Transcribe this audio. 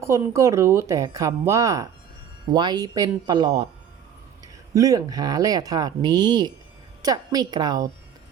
คนก็รู้แต่คำว่า ไวเป็นปรอท เรื่องหาแร่ธาตุนี้จะไม่กล่าว